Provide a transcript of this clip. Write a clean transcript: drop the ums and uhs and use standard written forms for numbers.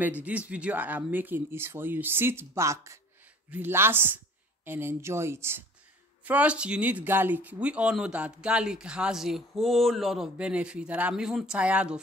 This video I am making is for you. Sit back, relax, and enjoy it. First, you need garlic. We all know that garlic has a whole lot of benefit that I'm even tired of.